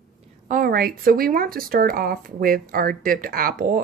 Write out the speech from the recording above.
All right, so we want to start off with our dipped apple.